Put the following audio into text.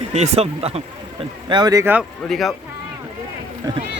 มีส้มตำแม่สวัสดีครับสวัสดีครับ